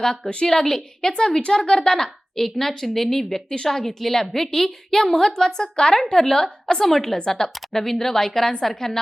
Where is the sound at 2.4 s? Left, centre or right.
Centre.